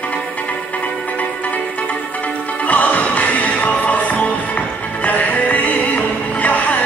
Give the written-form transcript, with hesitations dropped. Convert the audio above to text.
قلبي قفص دهري.